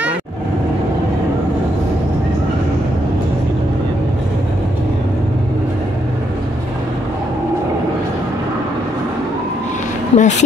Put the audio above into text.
Masih.